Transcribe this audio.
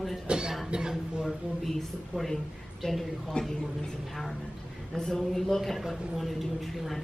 Of that moving forward will be supporting gender equality and women's empowerment. And so when we look at what we want to do in Sri Lanka,